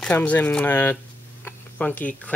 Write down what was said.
Comes in a funky